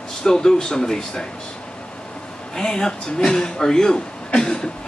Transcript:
Still do some of these things. It ain't up to me or you.